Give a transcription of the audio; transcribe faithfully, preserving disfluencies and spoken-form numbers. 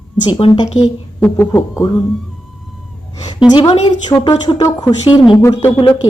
জীবনটাকে উপভোগ করুন। জীবনের ছোট ছোট খুশির মুহূর্তগুলোকে।